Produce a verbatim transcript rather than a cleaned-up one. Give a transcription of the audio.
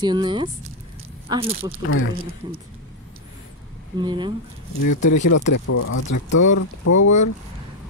Hazlo pues porque Ah, ya. vea la gente. Miren. Y usted eligió los tres, po. Atractor, Power.